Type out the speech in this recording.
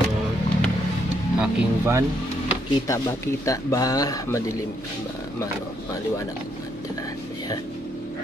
Aking van. Kita ba? Kita ba? Madilim, maliwanag. Ayan.